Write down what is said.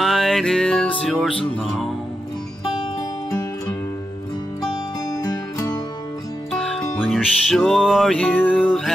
Is yours alone. When you're sure you've